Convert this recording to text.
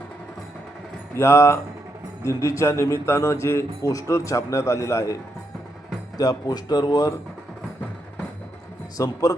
या दिंडीच्या निमित्तानं जे पोस्टर छापण्यात आलेलं आहे, त्या पोस्टरवर संपर्क.